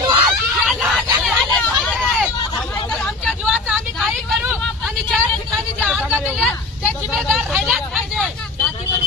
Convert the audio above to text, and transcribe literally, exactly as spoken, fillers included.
यांना अटक झालीच पाहिजे. नाहीतर आमच्या जीवाचं आम्ही काही करू आणि ज्या ठिकाणी जे अर्ज दिले ते जिम्मेदार राहिलाच पाहिजे.